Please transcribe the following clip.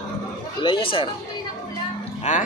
Gulay niyo, sir. Ha?